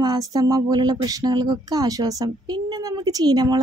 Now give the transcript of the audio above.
Asthma പോലുള്ള പ്രശ്നങ്ങൾക്കൊക്കെ ആശ്വാസം. പിന്നെ നമുക്ക് ചീനമുളക്.